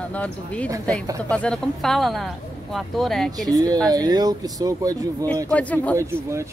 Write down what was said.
Na hora do vídeo, não tem? Tô fazendo como fala o ator, é aqueles que fazem. Eu que sou coadjuvante, eu fui coadjuvante.